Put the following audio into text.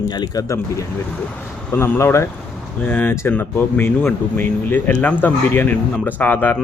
കുഞ്ഞാലിക്ക ദം ബിരിയാണി വരുന്നത്. അപ്പോൾ നമ്മളവിടെ ചെന്നപ്പോൾ മെനു കണ്ടു. മെനുവിൽ എല്ലാം ദം ബിരിയാണിയാണ്. നമ്മുടെ സാധാരണ.